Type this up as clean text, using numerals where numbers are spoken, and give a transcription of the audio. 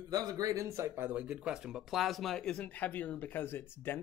That was a great insight, by the way. Good question. But plasma isn't heavier because it's denser.